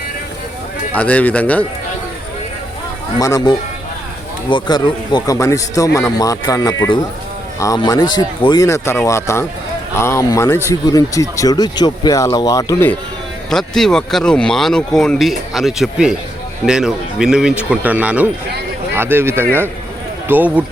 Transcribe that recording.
అదేవిధంగా మనము ఒక మనిషితో మనం మాట్లాడినప్పుడు ఆ మనిషి పోయిన తర్వాత ఆ మనిషి గురించి చెడు చెప్పే అలవాటుని ప్రతి ఒక్కరూ మానుకోండి అని చెప్పి నేను విన్నవించుకుంటున్నాను. అదేవిధంగా.